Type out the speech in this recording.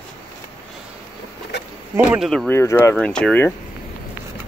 Moving to the rear driver interior.